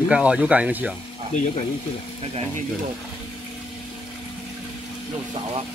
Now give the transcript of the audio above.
有感应器啊。对，有感应器的。它感应器如果肉少了。